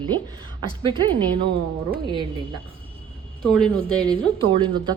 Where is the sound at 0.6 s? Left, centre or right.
Centre.